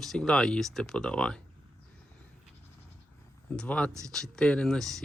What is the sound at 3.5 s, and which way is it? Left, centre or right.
Speech, centre.